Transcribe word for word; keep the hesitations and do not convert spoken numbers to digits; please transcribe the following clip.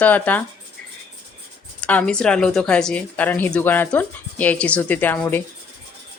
तर आता आम्हीच राहिलो होतो खायचे, कारण ही दुकानातून यायचीच होते त्यामुळे.